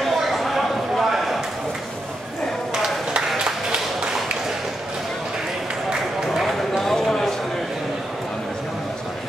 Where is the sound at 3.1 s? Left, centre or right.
Centre.